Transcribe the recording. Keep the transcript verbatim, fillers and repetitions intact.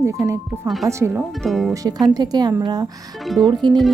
যেখানে একটু ফাঁকা ছিল, তো সেখান থেকে আমরা ডোর কিনে।